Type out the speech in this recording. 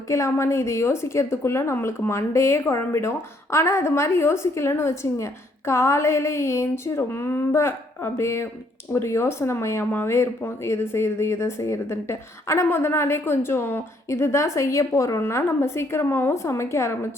வைக்கலாமான்னு இதை யோசிக்கிறதுக்குள்ளே நம்மளுக்கு மண்டையே குழம்பிடும். ஆனால் அது மாதிரி யோசிக்கலைன்னு வச்சுங்க, காலையில் ஏஞ்சி ரொம்ப அப்படியே ஒரு யோசனை மயமாகவே இருப்போம், எது செய்கிறது எதை செய்கிறதுன்ட்டு. ஆனால் முத நாளே கொஞ்சம் இதுதான் செய்ய போகிறோன்னா நம்ம சீக்கிரமாகவும் சமைக்க ஆரம்பிச்சு.